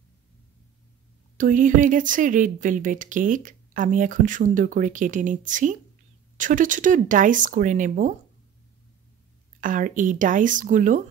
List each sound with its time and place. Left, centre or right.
1.4 s a woman's voice: right
9.6 s a woman's voice: right